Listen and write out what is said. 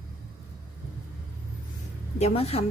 เดี๋ยวมะขาม